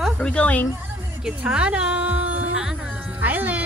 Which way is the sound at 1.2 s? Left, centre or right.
Centre.